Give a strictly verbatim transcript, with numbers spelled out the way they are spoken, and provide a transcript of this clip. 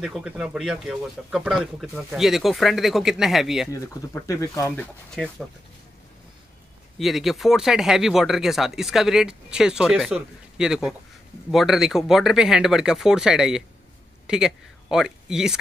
देखो कितना बढ़िया किया हुआ सब, कपड़ा देखो कितना क्या है। ये देखो फ्रंट देखो कितना हैवी है। ये देखो दुपट्टे पे काम देखो, छह सौ रुपये, ये देखिए four side heavy border के साथ, इसका भी रेट छह सौ रुपये। छह सौ रुपये। ये देखो बॉर्डर देखो, बॉर्डर पे हैंड वर्क है, फोर साइड है ये, ठीक है। और ये इसका।